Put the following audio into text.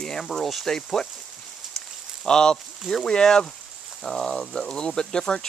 Amber will stay put. Here we have a little bit different.